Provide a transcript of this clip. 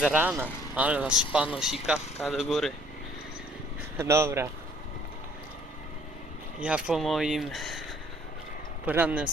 Z rana, ale aż pano sikawka do góry. Dobra. Ja po moim porannym